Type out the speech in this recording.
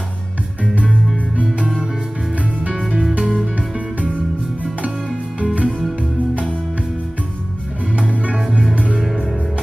(no speech)